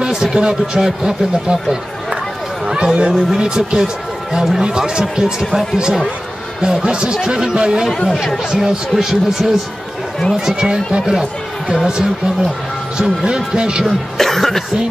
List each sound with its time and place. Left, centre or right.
0.0 s a man's voice: centre
2.6 s a sound: centre
3.1 s a man's voice: centre
6.6 s a man's voice: centre
14.1 s cough: centre